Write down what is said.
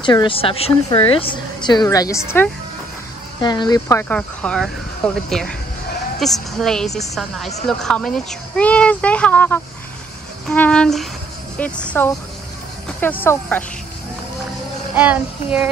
To reception first to register, then we park our car over there. This place is so nice. Look how many trees they have, and it feels so fresh. And here